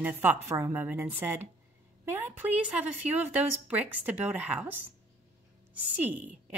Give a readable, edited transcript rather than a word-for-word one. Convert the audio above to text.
Thought for a moment and said, "May I please have a few of those bricks to build a house?" "Si,"